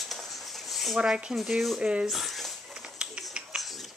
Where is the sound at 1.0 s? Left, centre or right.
Centre.